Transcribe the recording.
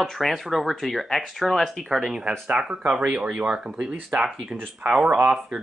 Transferred over to your external SD card and you have stock recovery or you are completely stock, you can just power off your